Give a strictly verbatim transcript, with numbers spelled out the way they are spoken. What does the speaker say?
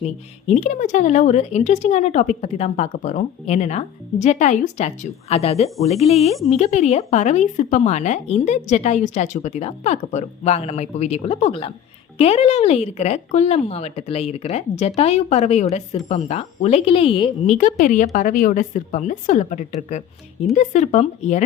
இன்னைக்கு நம்ம சேனல்ல ஒரு இன்ட்ரெஸ்டிங்கான டாபிக் பத்தி தான் பார்க்க போறோம். என்னன்னா ஜடாயு ஸ்டாச்சு. அதாவது உலகிலேயே மிகப்பெரிய பறவை சிற்பமான இந்த ஜடாயு ஸ்டாச்சு பத்தி தான் பார்க்க போறோம். வாங்க, நம்ம இப்போ வீடியோக்குள்ள போகலாம். கேரளாவில் இருக்கிற கொல்லம் மாவட்டத்தில் இருக்கிற ஜடாயு பறவையோட சிற்பம் தான் உலகிலேயே மிகப்பெரிய பறவையோட சிற்பம்னு சொல்லப்பட்டுட்டு இருக்கு. இந்த சிற்பம்.